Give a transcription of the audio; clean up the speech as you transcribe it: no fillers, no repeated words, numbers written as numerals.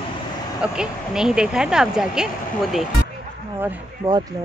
Okay, नहीं देखा है तो आप जाके वो देख। और बहुत लोग।